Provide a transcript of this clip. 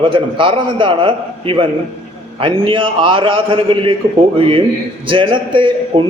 വചനം. കാരണം എന്താണ്? ഇവൻ അന്യ ആരാധനകളിലേക്ക് പോകുകയും ജനത്തെ.